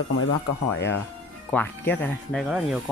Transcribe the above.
Có mấy bác có hỏi quạt kiếc này, đây có rất nhiều.